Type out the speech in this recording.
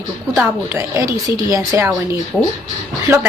ကိုကုသဖို့အတွက်အဲ့ဒီ CDM ဆရာဝန်တွေကိုလွှတ်